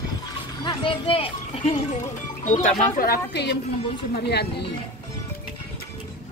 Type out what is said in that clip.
Nak bebek. Bukan, maksud aku kirim ke Bungsu Mariani.